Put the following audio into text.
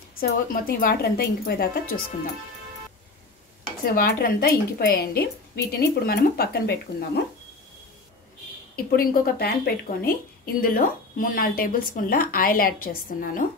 So మొత్తం ఈ water అంతా ఇంకిపోయేదాకా చూసుకుందాం. సో వాటర్ అంతా ఇంకిపోయాయండి. వీటిని ఇప్పుడు మనము పక్కన పెట్టుకుందాము. ఇప్పుడు ఇంకొక ప్యాన్ పెట్టుకొని ఇందులో 3-4 టేబుల్ స్పూన్ల ఆయిల్ యాడ్ చేస్తున్నాను.